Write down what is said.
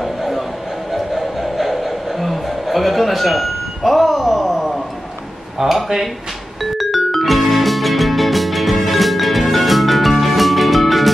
No. Oh, pag ako na siya. Oh! Okay.